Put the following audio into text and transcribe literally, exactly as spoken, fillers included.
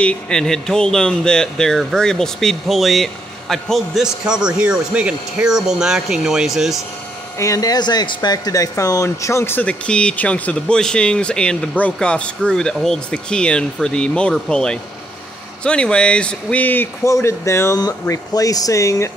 And had told them that their variable speed pulley, I pulled this cover here, it was making terrible knocking noises. And as I expected, I found chunks of the key, chunks of the bushings, and the broke off screw that holds the key in for the motor pulley. So anyways, we quoted them replacing